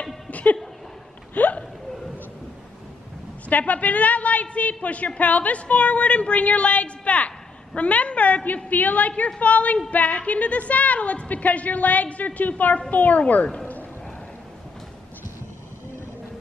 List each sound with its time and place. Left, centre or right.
0.0 s a sound: left
1.3 s hiccup: left
3.4 s a woman's voice: left